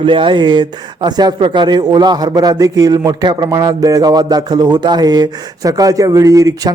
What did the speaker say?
आहेत. अशाच प्रकारे ओला हरभरा देखील मोठ्या प्रमाणात बेळगावात दाखल होत आहे. सकाळच्या वेळी रिक्षा.